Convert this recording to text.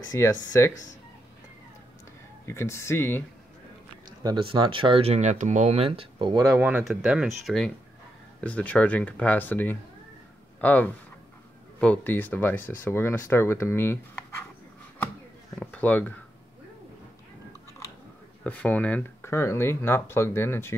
S6. You can see that it's not charging at the moment, but what I wanted to demonstrate is the charging capacity of both these devices. So we're going to start with the Mi. I'm going to plug the phone in. Currently not plugged in, it's